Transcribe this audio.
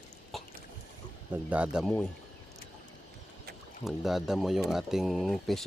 Nagdadamo eh. Nagdadamo yung ating fish.